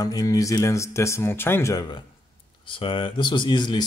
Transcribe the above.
in New Zealand's decimal changeover. So this was easily